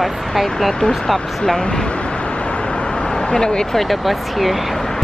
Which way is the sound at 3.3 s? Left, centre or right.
Centre.